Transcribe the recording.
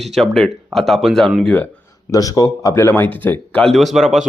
Update आता आपण जाणून घेऊया. दर्शको, आपल्याला माहितीच आहे, काल दिवसभरापासून.